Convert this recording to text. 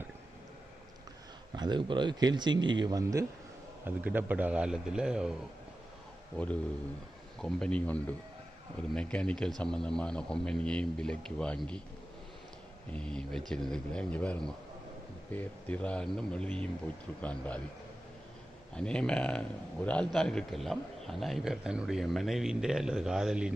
அதுக்கு பிறகு ஹெல்சிங்கிக்கு வந்து அது கிட்டப்பட்ட காலத்தில் ஒரு கம்பெனி உண்டு, ஒரு மெக்கானிக்கல் சம்மந்தமான கம்பெனியையும் விலைக்கு வாங்கி வச்சிருந்துருக்கிறார். இங்கே பாருங்க, பேர் திரான்னு எழுதியும் போட்டிருக்கிறான் பாதி. அநேகமாக ஒரு ஆள் தான் இருக்கலாம். ஆனால் இவர் தன்னுடைய மனைவியின் அல்லது காதலின்.